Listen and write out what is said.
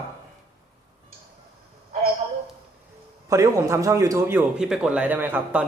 อะไรคะลูก พอดีว่าผมทำช่อง YouTube อยู่พี่ไปกดไลค์ได้ไหมครับตอน